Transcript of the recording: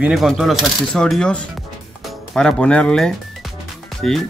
Viene con todos los accesorios para ponerle, ¿sí?